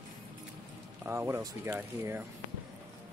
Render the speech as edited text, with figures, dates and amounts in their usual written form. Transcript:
What else we got here?